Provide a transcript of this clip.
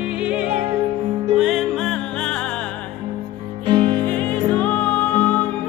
When my life is.